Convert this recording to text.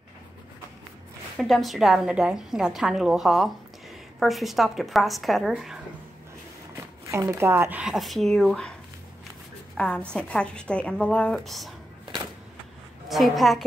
We're dumpster diving today. We got a tiny little haul. First, we stopped at Price Cutter, and we got a few St. Patrick's Day envelopes, 2 packages.